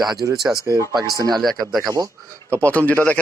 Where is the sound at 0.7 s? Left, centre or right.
Right.